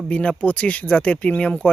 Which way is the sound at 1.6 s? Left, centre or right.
Left.